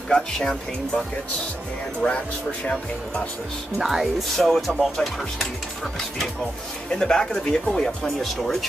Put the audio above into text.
Got champagne buckets and racks for champagne glasses. Nice. So it's a multi-purpose vehicle. In the back of the vehicle, we have plenty of storage.